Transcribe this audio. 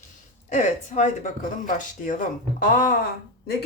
Evet, haydi bakalım başlayalım. Aa, ne